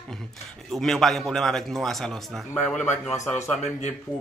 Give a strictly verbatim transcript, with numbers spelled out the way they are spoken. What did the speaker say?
Men ou pa gen pwoblèm avèk non Asalos la? M pa gen pwoblèm avèk non Asalos la, men m gen.